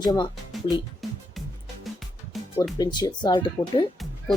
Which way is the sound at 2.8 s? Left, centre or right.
Centre.